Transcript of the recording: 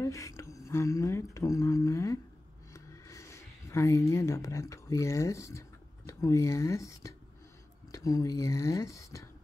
Tu mamy, tu mamy. Fajnie, dobra, tu jest, tu jest, tu jest.